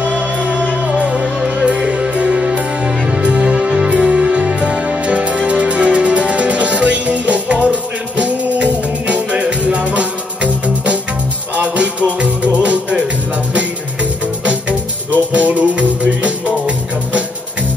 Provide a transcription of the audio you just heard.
Stringo forte il pugno nella mano, pago il conto della fine, dopo l'ultimo caffè.